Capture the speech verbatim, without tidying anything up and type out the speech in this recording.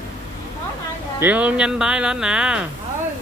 Chị Hương nhanh tay lên nè.